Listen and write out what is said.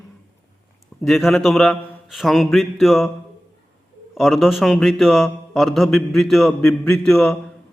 যেখানে তোমরা সংবৃত, অর্ধসংবৃত, অর্ধবিবৃত, বিবৃত।